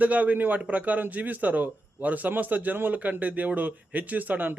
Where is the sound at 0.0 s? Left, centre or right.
Right.